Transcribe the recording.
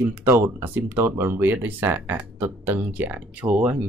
មតូតអាស៊ីមតូតរបស់វាដោយសារអទទឹងជាអឈរ។